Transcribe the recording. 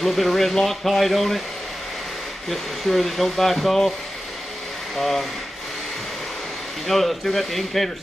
A little bit of red Loctite on it, just to ensure that it don't back off. You notice I still got the indicator